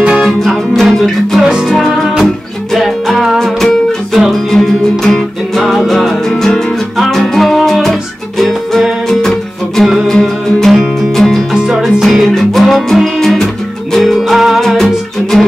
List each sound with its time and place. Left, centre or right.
0.0 s music: centre
0.3 s music: centre